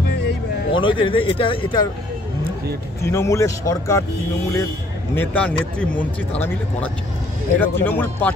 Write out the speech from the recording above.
অনৈতিক এটা তৃণমূলের সরকার, তৃণমূলের নেতা নেত্রী মন্ত্রী তারা মিলে করাচ্ছে। এটা তৃণমূল।